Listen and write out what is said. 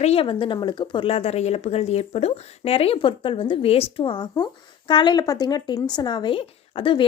நிறைய வந்து நம்மளுக்கு பொருளாதார இழப்புகள் ஏற்படும். நிறைய பொருட்கள் வந்து வேஸ்ட்டும் ஆகும். காலையில் பார்த்திங்கன்னா டென்ஷனாகவே அதுவும்.